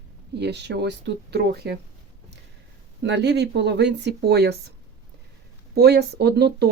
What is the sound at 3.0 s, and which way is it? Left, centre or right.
Speech, right.